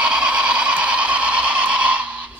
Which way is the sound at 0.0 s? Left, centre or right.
Right.